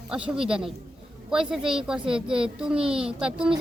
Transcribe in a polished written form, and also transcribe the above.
অসুবিধা নেই। কইছে যে ই করছে যে তুমি।